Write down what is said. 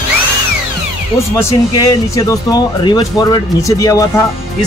उस मशीन के नीचे दोस्तों रिवर्स फॉरवर्ड नीचे दिया हुआ था। इस